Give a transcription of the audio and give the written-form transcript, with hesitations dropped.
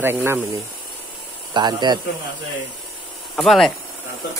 Ring 6 ini. Standar. Apa, Lek?